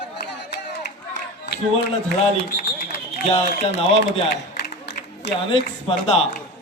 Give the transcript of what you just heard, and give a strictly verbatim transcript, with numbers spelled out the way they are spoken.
सुवर्ण झळाळी ज्याच्या नावामध्ये आहे, ती अनेक स्पर्धा.